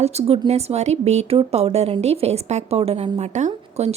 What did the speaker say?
Alps goodness వారి beetroot powder అండి, face pack powder అనమాట. కొంచెం.